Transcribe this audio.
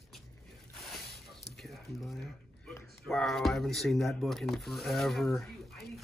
Captain Bio. Wow, I haven't seen that book in forever.